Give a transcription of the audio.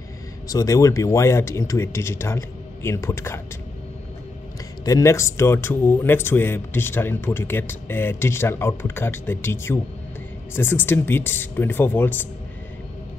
So they will be wired into a digital input card. Then next to a digital input, you get a digital output card, the DQ. It's a 16-bit, 24 volts.